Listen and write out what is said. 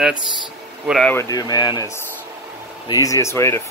That's what I would do, man, is the easiest way to